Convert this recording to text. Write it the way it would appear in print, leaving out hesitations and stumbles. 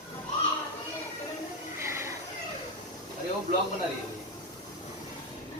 अरे, वो ब्लॉग बना रही है।